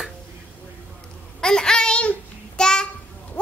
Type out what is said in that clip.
And I'm the